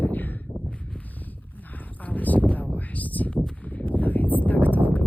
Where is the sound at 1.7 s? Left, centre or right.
Left.